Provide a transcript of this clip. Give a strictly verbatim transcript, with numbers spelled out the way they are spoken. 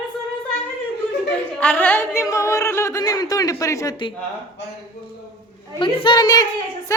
सरळ सांगायचं तोंडी परीक्षा. अरे, निम्म ओरलं होतं, निम्मी तोंडी परीक्षा होती. फक्त सरांनी एक.